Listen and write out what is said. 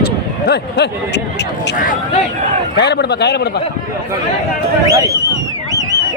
கயிறு போடுப்பா, கயிறு போடுப்பா.